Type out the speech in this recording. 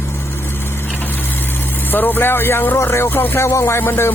สรุปแล้วยังรวดเร็วคล่องแคล่วว่องไวเหมือนเดิม